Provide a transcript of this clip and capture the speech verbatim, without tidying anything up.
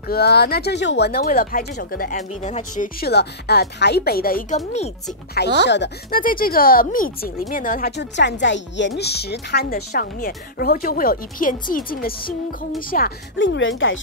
歌。那郑秀文呢，为了拍这首歌的 M V 呢，她其实去了呃台北的一个秘境拍摄的。那在这个秘境里面呢，她就站在岩石滩的上面，然后就会有一片寂静的星空下，令人感受。